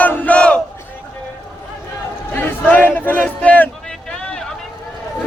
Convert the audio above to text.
No. ফিলিস্তিন, ফিলিস্তিন।